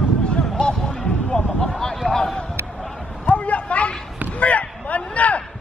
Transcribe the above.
Half volley if you want, but I'm at your house. Hurry up, man! Hurry up, man!